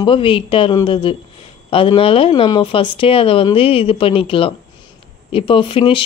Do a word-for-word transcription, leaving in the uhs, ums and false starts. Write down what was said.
வெயிட்டாக இருந்தது. அதனால நம்ம ஃபஸ்ட்டே அதை வந்து இது பண்ணிக்கலாம். இப்போ ஃபினிஷ்.